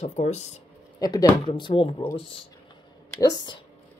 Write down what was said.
Of course. Epidendrum swarm growers. Yes.